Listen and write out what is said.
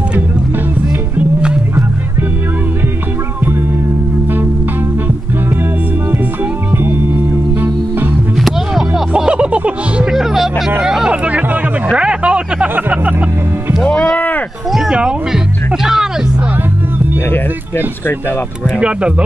Oh, shit, off the ground. I thought you were on the ground. Four. He gone. God, I suck. Yeah, you had to scrape that off the ground. You got the